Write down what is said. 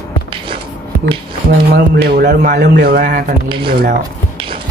มันเริ่มเร็วแล้วมาเริ่มเร็วแล้วนะฮะตอนนี้เริ่มเร็วแล้ว